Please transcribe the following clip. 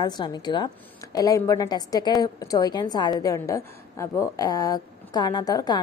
ശ്രമിക്കുക. എല്ലാ ഇമ്പോർട്ടൻറ്റ് ടെസ്റ്റൊക്കെ ചോദിക്കാൻ സാധ്യതയുണ്ട്. അപ്പോൾ കാണാത്തവർ കാണാൻ.